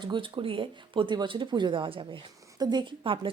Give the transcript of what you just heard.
Goodge করিয়ে প্রতি বছরই পুজো দেওয়া যাবে। তো দেখি ভাবনা।